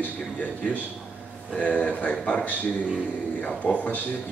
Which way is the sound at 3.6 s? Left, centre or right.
Left.